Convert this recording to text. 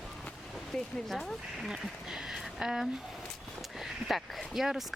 Ти їх не взяла? Так, я розкажу.